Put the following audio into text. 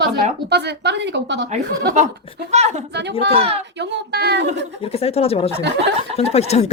오빠지. 오빠지. 빠른이니까 오빠다. 알겠어. 오빠. 자니 오빠. 영호 오빠. 이렇게 쌀털하지 말아주세요. 편집하기 귀찮으니까.